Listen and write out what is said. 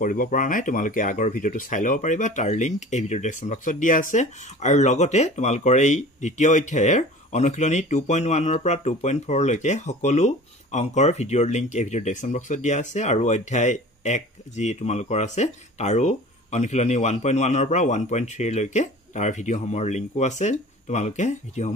কৰিব পৰা নাই, তোমালোকে আগৰ ভিডিঅ'টো চাই ল'ব পাৰিবা। তাৰ লিংক এই ভিডিঅ'ৰ ডেছক্ৰিপশ্যন বক্সত দিয়া আছে। আৰু লগতে তোমালোকৰ এই দ্বিতীয় অধ্যায়ৰ অনুশীলনী 2.1ৰ পৰা 2.4লৈকে সকলো অংকৰ ভিডিঅ'ৰ লিংক এই ভিডিঅ'ৰ ডেছক্ৰিপশ্যন বক্সত দিয়া আছে। আৰু অধ্যায় 1 যি তোমালোকৰ আছে, তাৰো অনুশীলনী 1.1ৰ পৰা 1.3লৈকে তাৰ ভিডিঅ'সমূহৰ লিংকো আছে। তোমালোকে ভিডিঅ'সমূহ।